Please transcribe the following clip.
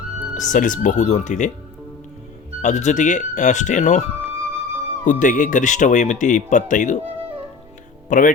ಸಲ್ಲಿಸಬಹುದು ಅಂತಿದೆ. ಅದ್ರ ಜೊತೆಗೆ ಸ್ಟೆನೋ ಹುದ್ದೆಗೆ ಗರಿಷ್ಠ ವಯೋಮಿತಿ 25. ಪ್ರೈವೇಟ್.